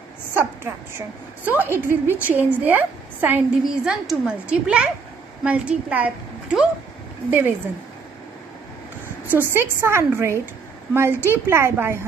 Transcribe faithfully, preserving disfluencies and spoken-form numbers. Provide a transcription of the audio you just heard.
subtraction. So it will be change their sign, division to multiply, multiply to division. So six hundred multiply by